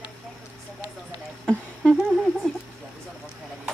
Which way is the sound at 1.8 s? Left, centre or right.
Centre.